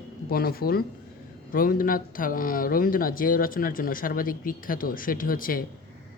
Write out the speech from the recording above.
বনফুল। রবীন্দ্রনাথ যে রচনার জন্য সর্বাধিক বিখ্যাত সেটি হচ্ছে